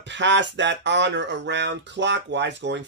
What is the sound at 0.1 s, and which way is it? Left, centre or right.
Speech, right.